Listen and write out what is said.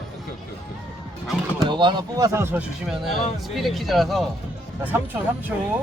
오케이. 잘못 들었나? 요거 하나 뽑아서 저 주시면은 스피드 퀴즈라서. 자, 3초, 3초.